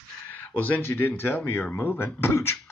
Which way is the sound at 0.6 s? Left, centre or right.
Left.